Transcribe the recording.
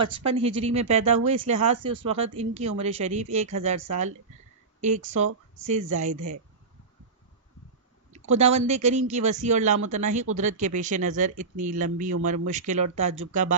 55 हिजरी में पैदा हुए। इस लिहाज से उस वक़्त इनकी उम्र शरीफ 1000 साल 100 से ज़ायद है। खुदावंद करीम की वसी और लामुतनाही कुदरत के पेश नज़र इतनी लंबी उम्र मुश्किल और ताज्जुब का।